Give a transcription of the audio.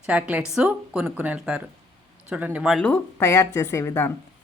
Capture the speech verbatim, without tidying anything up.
Chocolates కొనుక్కుని వెళ్తారు. చూడండి, వాళ్ళు తయారు చేసే విధానం.